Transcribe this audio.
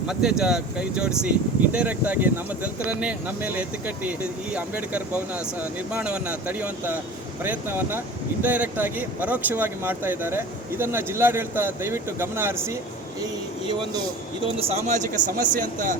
ಮತ್ತೆ ಕೈ ಜೋಡಿಸಿ ಇಂಡೈರೆಕ್ಟ್ ಆಗಿ ನಮ್ಮ ದಲಿತರನ್ನೇ ನಮ್ಮ ಮೇಲೆ ಎತ್ತಿಕಟ್ಟಿ ಈ ಅಂಬೇಡ್ಕರ್ ಭವನ ನಿರ್ಮಾಣವನ್ನು ತಡೆಯುವಂಥ ಪ್ರಯತ್ನವನ್ನು ಇಂಡೈರೆಕ್ಟ್ ಆಗಿ ಪರೋಕ್ಷವಾಗಿ ಮಾಡ್ತಾ ಇದ್ದಾರೆ. ಇದನ್ನು ಜಿಲ್ಲಾಡಳಿತ ದಯವಿಟ್ಟು ಗಮನ ಹರಿಸಿ ಇದೊಂದು ಸಾಮಾಜಿಕ ಸಮಸ್ಯೆ ಅಂತ.